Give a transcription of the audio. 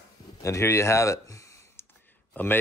And here you have it.